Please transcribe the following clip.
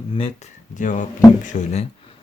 Net cevaplayayım şöyle.